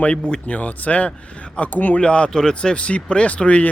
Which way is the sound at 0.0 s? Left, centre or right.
Left.